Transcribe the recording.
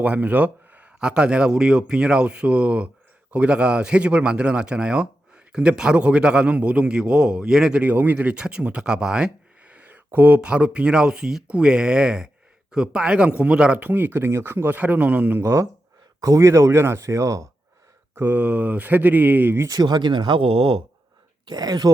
하면서 아까 내가 우리 비닐하우스 거기다가 새 집을 만들어 놨잖아요. 근데 바로 거기다가는 못 옮기고 얘네들이 어미들이 찾지 못할까 봐. 그 바로 비닐하우스 입구에 그 빨간 고무다라 통이 있거든요. 큰 거 사료 넣어놓는 거. 그 위에다 올려놨어요. 그 새들이 위치 확인을 하고 계속.